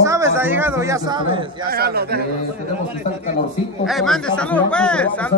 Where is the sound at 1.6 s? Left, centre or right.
Right.